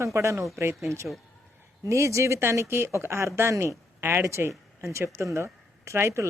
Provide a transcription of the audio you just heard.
కూడా నువ్వు ప్రయత్నించు, నీ జీవితానికి ఒక అర్థాన్ని యాడ్ చేయి అని చెప్తుందో, ట్రై టు.